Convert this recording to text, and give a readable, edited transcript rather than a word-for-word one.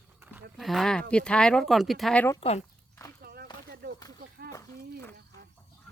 ปิดท้ายรถก่อน ปิดท้ายรถก่อน ของเราก็จะดกสุขภาพดีนะคะ